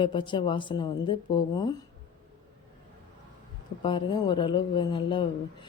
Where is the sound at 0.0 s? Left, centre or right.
Centre.